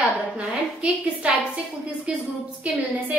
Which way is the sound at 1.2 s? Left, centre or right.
Centre.